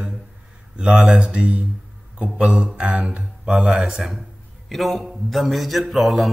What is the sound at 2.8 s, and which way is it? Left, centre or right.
Speech, right.